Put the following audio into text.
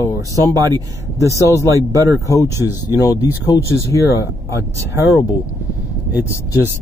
Or somebody that sells like better coaches. You know, these coaches here are terrible. It's just